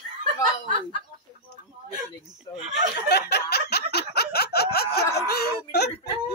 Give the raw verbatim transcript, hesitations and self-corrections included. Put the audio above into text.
Oh, I'm dribbling, sorry.